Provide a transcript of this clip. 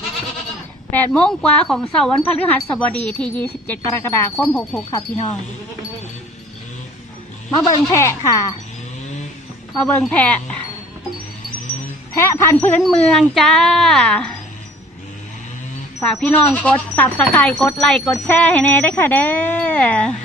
8 โมงกว่าของเสาร์วันพฤหัสบดีที่ 27 กรกฎาคม 66 ค่ะพี่น้อง มาเบิงแพะค่ะ มาเบิงแพะ แพะพันธุ์พื้นเมืองจ้า ฝากพี่น้องกด Subscribe กดไลค์กดแชร์ให้แน่ด้วยค่ะเด้อ